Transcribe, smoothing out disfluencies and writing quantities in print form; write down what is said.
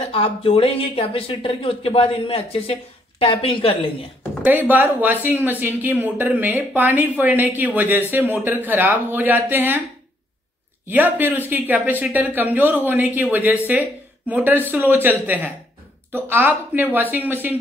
आप जोड़ेंगे कैपेसिटर के, उसके बाद इनमें अच्छे से टैपिंग कर लेंगे। कई बार वॉशिंग मशीन की मोटर में पानी पड़ने की वजह से मोटर खराब हो जाते हैं या फिर उसकी कैपेसिटर कमजोर होने की वजह से मोटर स्लो चलते हैं। तो आप अपने वॉशिंग मशीन